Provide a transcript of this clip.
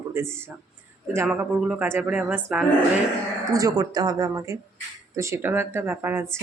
কেচেছিলাম। তো জামা কাপড়গুলো কাচার পরে আবার স্নান করে পুজো করতে হবে আমাকে, তো সেটারও একটা ব্যাপার আছে।